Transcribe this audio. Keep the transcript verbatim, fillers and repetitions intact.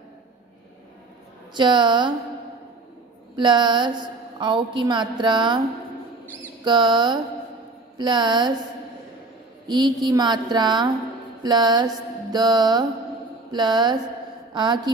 च प्लस औ की मात्रा, क प्लस ई की मात्रा plus the plus आ की।